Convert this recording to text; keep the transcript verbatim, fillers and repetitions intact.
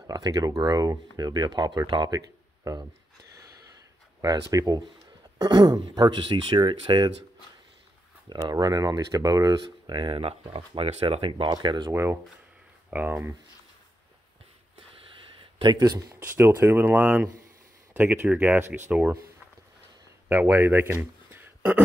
I think it'll grow. It'll be a popular topic um, as people purchase these Shearex heads, uh, running on these Kubotas, and I, I, like I said, I think Bobcat as well. Um, take this steel tubing line, take it to your gasket store. That way they can